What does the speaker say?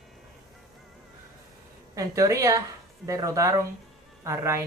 En teoría, derrotaron a Rhino.